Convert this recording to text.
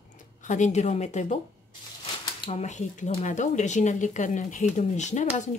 غادي نديرهم يطيبوا. هما حيدت لهم هذا، والعجينه اللي كنحيدو من الجناب عاوتاني.